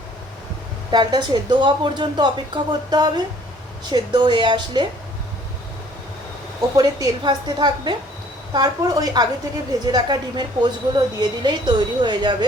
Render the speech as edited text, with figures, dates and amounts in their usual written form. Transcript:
ডালটা সেদ্ধ হওয়া পর্যন্ত অপেক্ষা করতে হবে। সেদ্ধ হয়ে আসলে ওপরে তেল ভাসতে থাকবে। তারপর ওই আগে থেকে ভেজে রাখা ডিমের পোচগুলো দিয়ে দিলেই তৈরি হয়ে যাবে।